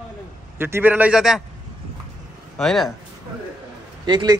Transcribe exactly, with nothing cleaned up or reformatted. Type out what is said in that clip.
यो टिपेर लैजा त्यहाँ होइन एक्लै।